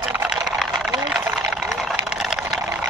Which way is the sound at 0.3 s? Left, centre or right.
Centre.